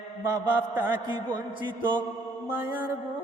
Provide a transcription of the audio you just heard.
মা বাপ থাকি বঞ্চিত মায়ার।